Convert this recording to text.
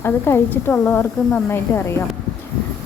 അത് കഴിച്ചിട്ടുള്ളവർക്ക് നന്നായിട്ട് അറിയാം.